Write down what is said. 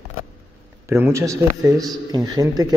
Pero muchas veces en gente que